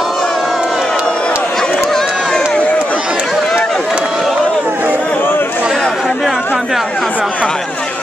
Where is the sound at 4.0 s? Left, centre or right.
Centre.